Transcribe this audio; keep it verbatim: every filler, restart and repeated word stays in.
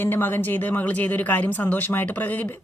എന്റെ മകൻ ചെയ്ത്, മകൾ ചെയ്ത ഒരു കാര്യം സന്തോഷമായിട്ട് പ്രകടി.